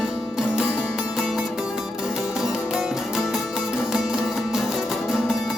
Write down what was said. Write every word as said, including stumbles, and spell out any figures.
(no speech)